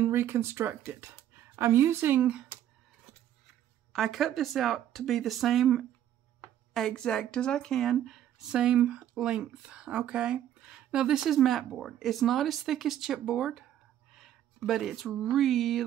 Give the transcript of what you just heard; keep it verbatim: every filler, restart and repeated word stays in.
Reconstruct it. I'm using, I cut this out to be the same exact as I can, same length, okay? Now this is mat board. It's not as thick as chipboard, but it's really